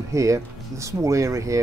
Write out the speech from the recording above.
Here, the small area here.